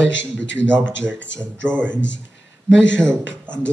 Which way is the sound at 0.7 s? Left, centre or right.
Right.